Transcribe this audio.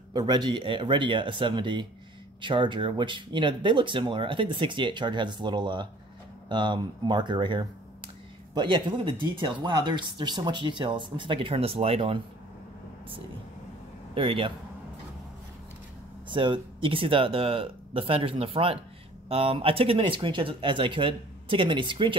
A Regia 70 Charger, which, you know, they look similar. I think the 68 Charger has this little marker right here. But yeah, if you look at the details, wow, there's so much details. Let me see if I can turn this light on. Let's see. There you go. So you can see the fenders in the front. I took as many screenshots as I could. Take as many screenshots.